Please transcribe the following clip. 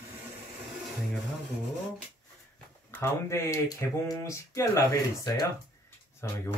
진행을 하고 가운데에 개봉 식별 라벨이 있어요. 그래서 이